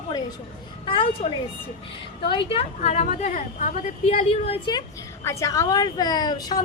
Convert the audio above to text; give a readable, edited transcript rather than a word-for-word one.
করে এসো, তারাও চলে এসছে। তো এইটা আর আমাদের, হ্যাঁ, আমাদের পিয়ালিও রয়েছে। আচ্ছা, আমার।